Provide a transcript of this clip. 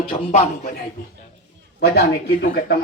જમવાનું બનાવ્યું, બધાને કીધું કે તમે.